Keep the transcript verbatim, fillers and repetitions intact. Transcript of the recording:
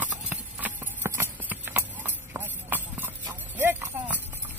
एक।